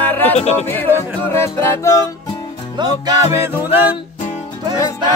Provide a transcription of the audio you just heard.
Rato miro tu retrato, no cabe duda, tú estás.